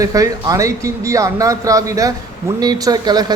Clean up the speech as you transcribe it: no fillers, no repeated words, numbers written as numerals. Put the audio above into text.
அனைத்திந்திய அண்ணா திராவிட முன்னேற்ற கழக.